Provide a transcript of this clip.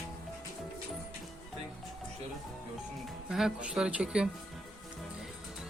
Tek kuşları görsün. Aha, kuşları çekiyorum.